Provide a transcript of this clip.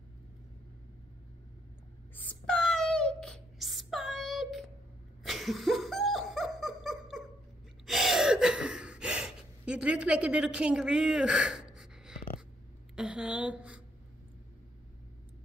Spike! Spike! You look like a little kangaroo. Uh-huh.